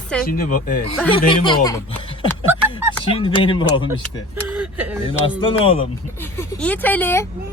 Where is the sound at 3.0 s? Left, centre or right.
Centre.